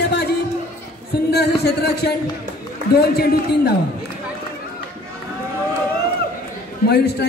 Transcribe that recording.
बाजी, सुंदर असे क्षेत्ररक्षण. 2 चेंडू 3 धावा. मयूर स्ट्राईक.